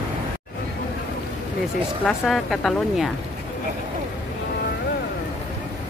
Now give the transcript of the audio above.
This is Plaza Catalunya.